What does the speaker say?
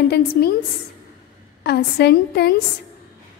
Sentence means a sentence.